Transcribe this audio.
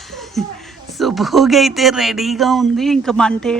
So Bhogi అయితే రెడీగా ఉంది. ఇంకా మంట.